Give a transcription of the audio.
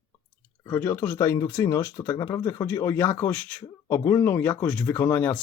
Chodzi o to, że ta indukcyjność to tak naprawdę chodzi o jakość, ogólną jakość wykonania.